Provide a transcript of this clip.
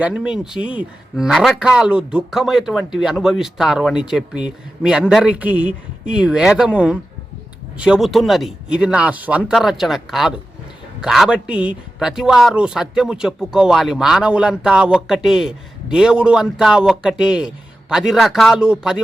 జన్మించి నరకాలు దుఃఖమైనటువంటివి అనుభవిస్తారు అని చెప్పి మీ అందరికీ ఈ వేదము చెబుతున్నది. ఇది నా స్వంత రచన కాదు. కాబట్టి ప్రతివారు సత్యము చెప్పుకోవాలి. మానవులంతా ఒక్కటే, దేవుడు అంతా ఒక్కటే. 10 రకాలు 10.